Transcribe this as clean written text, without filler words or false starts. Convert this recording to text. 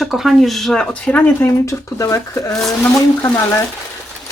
Kochani, że otwieranie tajemniczych pudełek na moim kanale.